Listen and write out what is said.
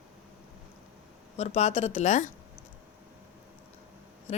ஒரு பாத்திரத்தில்.